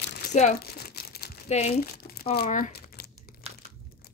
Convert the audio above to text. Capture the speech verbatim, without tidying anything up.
So they are.